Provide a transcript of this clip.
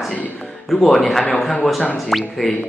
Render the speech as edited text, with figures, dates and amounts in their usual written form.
集。如果你还没有看过上集，可以。